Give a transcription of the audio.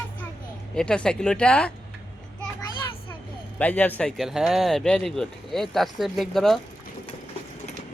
এটা সাইকেল, ওইটা ভাইয়ার সাইকেল। হ্যাঁ, ভেরি গুড। এই তার ব্রেক ধরো।